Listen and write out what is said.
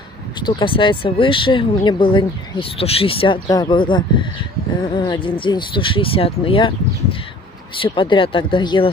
Что касается выше, у меня было и 160, да, было один день 160, но я все подряд тогда ела.